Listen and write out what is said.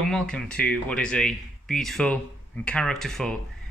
And welcome to what is a beautiful and characterful